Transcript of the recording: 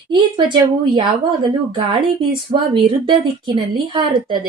ಈ ಧ್ವಜವು ಯಾವಾಗಲೂ ಗಾಳಿ ಬೀಸುವ ವಿರುದ್ಧ ದಿಕ್ಕಿನಲ್ಲಿ ಹಾರುತ್ತದೆ.